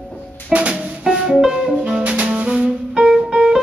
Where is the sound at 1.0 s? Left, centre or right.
Centre.